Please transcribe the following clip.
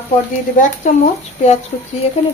তারপর দিয়ে দেবো 1 চামচ পেঁয়াজ কুচি। এখানে।